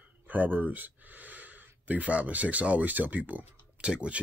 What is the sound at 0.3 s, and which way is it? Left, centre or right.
Speech, right.